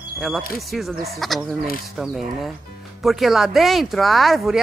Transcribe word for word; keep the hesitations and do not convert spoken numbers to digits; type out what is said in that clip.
Ela precisa desses movimentos também, né? Porque lá dentro a árvore,